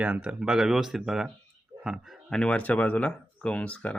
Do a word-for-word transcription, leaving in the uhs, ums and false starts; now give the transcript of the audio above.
अंतर बघा, व्यवस्थित बघा. हां, आणि वरच्या बाजूला कंस करा.